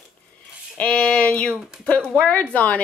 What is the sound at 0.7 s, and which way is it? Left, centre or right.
A woman's voice, left.